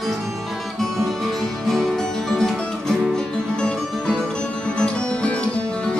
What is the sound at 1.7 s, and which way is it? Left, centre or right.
Music, centre.